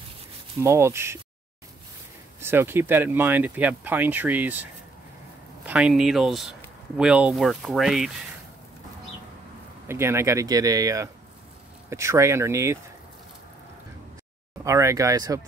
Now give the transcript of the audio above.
mulch. So keep that in mind if you have pine trees. Pine needles will work great. Again, I got to get a tray underneath. All right, guys, hope